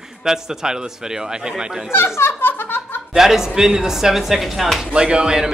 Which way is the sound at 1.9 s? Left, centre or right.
Left.